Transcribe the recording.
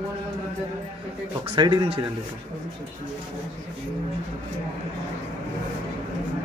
ఒక సైడ్ నుంచి ఇదండి బ్రో.